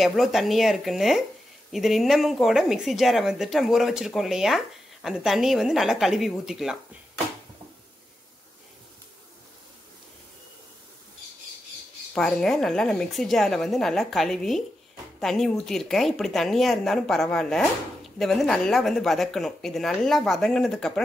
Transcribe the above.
எவ்வளோ தண்ணியாக இருக்குன்னு. இதில் இன்னமும் கூட மிக்சி ஜாரை வந்துட்டு நம்ம ஊற வச்சுருக்கோம் இல்லையா, அந்த தண்ணியை வந்து நல்லா கழுவி ஊற்றிக்கலாம். பாருங்கள், நல்லா நான் மிக்சி ஜாரில் வந்து நல்லா கழுவி தண்ணி ஊற்றிருக்கேன். இப்படி தண்ணியாக இருந்தாலும் பரவாயில்ல, இதை வந்து நல்லா வந்து வதக்கணும். இது நல்லா வதங்கினதுக்கப்புறம்.